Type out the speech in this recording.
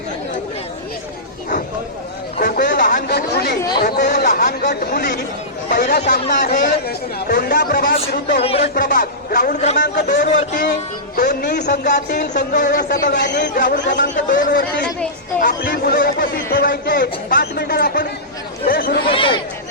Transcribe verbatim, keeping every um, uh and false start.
खो खो लहान गट मुली, खो खो लहान गट मुली, पहिला सामना आहे कोंडा प्रभाग विरुद्ध उमरठ प्रभाग. ग्राउंड क्रमांक दोन वरती दोन्ही संघातील संघ व्यवस्थापकांनी ग्राउंड क्रमांक दोन वरती आपली मुलं उपस्थित ठेवायचे. पाच मिनिटात आपण खेळ सुरू करतोय.